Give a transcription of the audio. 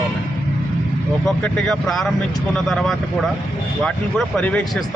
ఉన్నాయి. ఒక్కొక్కటిగా ప్రారంభించుకున్న తర్వాత కూడా వాటిని కూడా పర్యవేక్షిస్తాం.